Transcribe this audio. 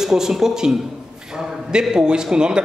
Pescoço um pouquinho. Depois, com o nome da